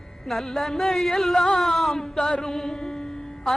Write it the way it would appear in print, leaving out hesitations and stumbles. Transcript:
நல்லன எல்லாம் தரும்.